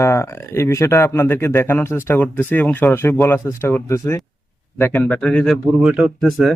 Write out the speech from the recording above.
এই বিষয়টা আপনাদেরকে দেখানোর চেষ্টা করতেছি এবং সরাসরি বলার চেষ্টা করতেছি। দেখেন ব্যাটারি যে বুড়বুড়িটা উঠতেছে।